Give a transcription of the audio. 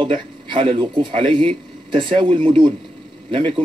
واضح حال الوقوف عليه. تساوي المدود، لم يكن.